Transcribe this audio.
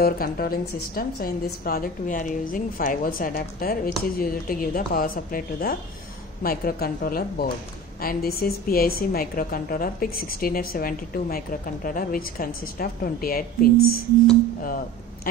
Door controlling system. So in this project we are using 5 volts adapter, which is used to give the power supply to the microcontroller board. And this is PIC microcontroller PIC16F72 microcontroller, which consists of 28 pins.